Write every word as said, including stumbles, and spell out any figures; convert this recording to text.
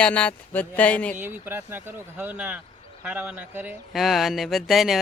નાથ બધાયને એવી પ્રાર્થના કરો કે હવના હારાવાના કરે. હા, અને બધાયને.